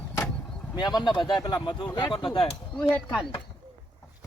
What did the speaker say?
મહેમાન ને બધા પેલા મથુર કાકો ને બધા. તું હેઠ ખાલી.